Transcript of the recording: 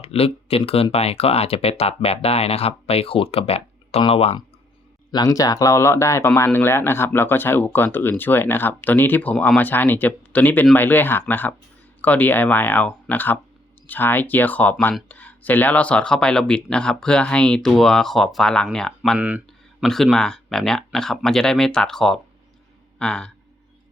ลึกจนเกินไปก็อาจจะไปตัดแบตได้นะครับ ไปขูดกับแบตต้องระวัง หลังจากเราเลาะได้ประมาณนึงแล้วนะครับ เราก็ใช้อุปกรณ์ตัวอื่นช่วยนะครับ ตัวนี้ที่ผมเอามาใช้เนี่ยจะตัวนี้เป็นใบเลื่อยหักนะครับ ก็ DIY เอานะครับ ใช้เกียร์ขอบมัน เสร็จแล้วเราสอดเข้าไปเราบิดนะครับ เพื่อให้ตัวขอบฝาหลังเนี่ยมันขึ้นมาแบบเนี้ยนะครับ มันจะได้ไม่ตัดขอบ